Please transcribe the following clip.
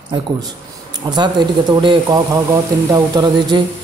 21। ଅର୍ଥାତ୍ ଏଇଠି କେତେ ଗୁଡ଼ିଏ କ, ଖ, ଗ ତିନିଟା ଉତ୍ତର ଦେଇଛି।